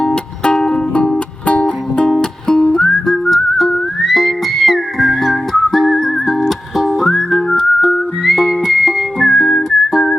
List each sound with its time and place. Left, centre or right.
0.0 s music: centre
2.7 s whistling: centre